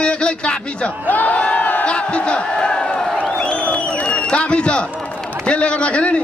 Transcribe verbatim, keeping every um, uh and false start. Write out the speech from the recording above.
एक्लै काफी छ, काफी छ, काफी छ। त्यसले गर्दाखेरि नि।